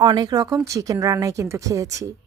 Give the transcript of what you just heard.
অনেক রকম চিকেন রান্নাই কিন্তু খেয়েছি।